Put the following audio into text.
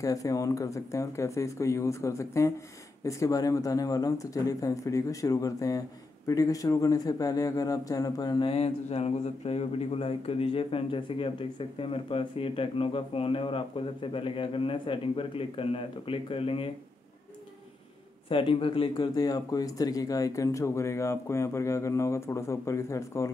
कैसे ऑन कर सकते हैं और कैसे इसको यूज़ कर सकते हैं, इसके बारे में बताने वाला हूं। तो चलिए फ्रेंड्स, वीडियो को शुरू करते हैं। वीडियो को शुरू करने से पहले अगर आप चैनल पर नए हैं तो चैनल को सब्सक्राइब और वीडियो को लाइक कर दीजिए। फ्रेंड्स, जैसे कि आप देख सकते हैं मेरे पास ये टेक्नो का फ़ोन है और आपको सबसे पहले क्या करना है, सेटिंग पर क्लिक करना है। तो क्लिक कर लेंगे। सेटिंग पर क्लिक करते ही आपको इस तरीके का आइकन शो करेगा। आपको यहाँ पर क्या करना होगा, थोड़ा सा ऊपर की साइड स्क्रॉल।